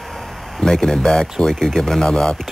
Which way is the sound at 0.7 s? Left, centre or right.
Centre.